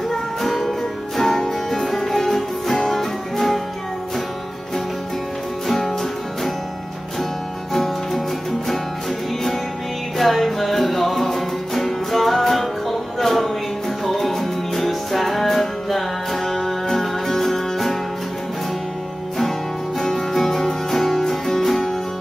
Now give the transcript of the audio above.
พี่ไม่ได้มาหลอกรักของเรายังคงอยู่แสนนาน